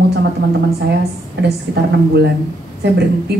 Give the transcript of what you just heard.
Sama teman-teman saya ada sekitar 6 bulan. Saya berhenti.